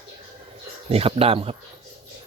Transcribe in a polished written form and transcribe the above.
นี่ครับด้ามครับ